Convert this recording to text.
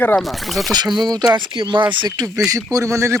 আমার যত সম্ভবত আজকে মাছ একটু বেশি পরিমাণের।